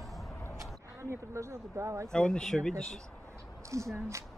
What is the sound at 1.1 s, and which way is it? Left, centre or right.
Speech, right.